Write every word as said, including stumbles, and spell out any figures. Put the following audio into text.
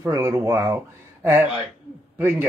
For a little while. Uh, Right. Bingo.